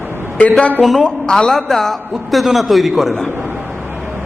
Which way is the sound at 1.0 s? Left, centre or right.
Centre.